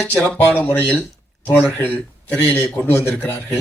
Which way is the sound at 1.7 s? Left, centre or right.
Left.